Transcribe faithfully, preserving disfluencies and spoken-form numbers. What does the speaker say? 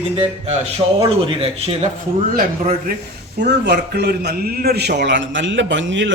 ഇതിന്റെ ഷോൾ ഒരു രക്ഷയില്ല. Full embroidery, full വർക്കുള്ള ഒരു നല്ലൊരു ഷോളാണ്. നല്ല ഭംഗിയുള്ള.